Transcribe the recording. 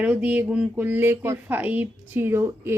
দিয়ে গুণ করলে 50।